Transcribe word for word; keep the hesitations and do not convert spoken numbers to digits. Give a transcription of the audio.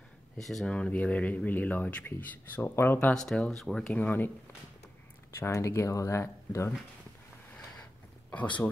This is going to be a very, really large piece. So oil pastels, working on it, trying to get all that done. Also.